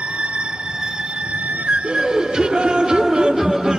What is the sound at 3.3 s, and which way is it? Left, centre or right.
Music, centre.